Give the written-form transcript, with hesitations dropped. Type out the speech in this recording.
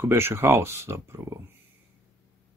Beše haos zapravo.